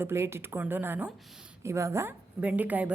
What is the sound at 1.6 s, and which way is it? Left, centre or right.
Speech, right.